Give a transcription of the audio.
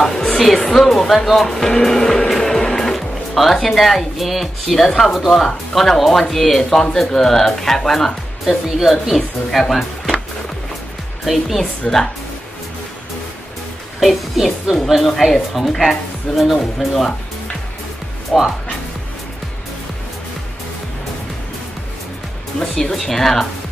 洗15分钟。好了，现在已经洗的差不多了。刚才我忘记装这个开关了，这是一个定时开关，可以定时的，可以定15分钟，还有重开10分钟、5分钟啊！哇，怎么洗出钱来了？